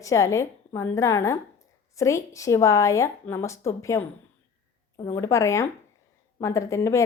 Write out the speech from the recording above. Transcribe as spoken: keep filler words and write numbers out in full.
വെച്ചാൽ മന്ത്രമാണ് ശ്രീ ശിവായ നമസ്തുഭ്യം. ഒന്നും കൂടി പറയാം, മന്ത്രത്തിന്റെ പേര്.